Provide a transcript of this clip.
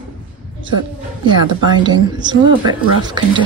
So yeah, the binding is a little bit rough condition.